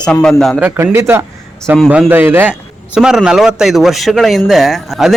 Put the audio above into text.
ಸಂಬಂಧ ಅಂದರೆ ಖಂಡಿತ ಸಂಬಂಧ ಇದೆ. ಸುಮಾರು 45 ವರ್ಷಗಳ ಹಿಂದೆ.